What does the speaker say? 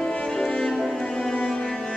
(no speech)